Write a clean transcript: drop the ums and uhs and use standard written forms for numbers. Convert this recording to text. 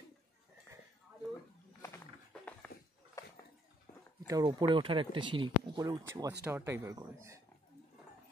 এটা ওর ওপরে ওঠার একটা সিঁড়ি, উপরে উঠছে, ওয়াচ টাওয়ার টাইপের করেছে।